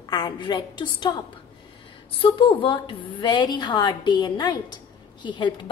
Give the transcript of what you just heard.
and red to stop. Subbu worked very hard day and night. He helped